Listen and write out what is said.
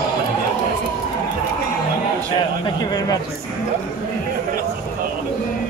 Yeah, thank you very much.